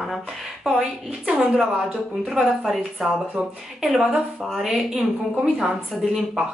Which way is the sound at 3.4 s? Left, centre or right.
Centre.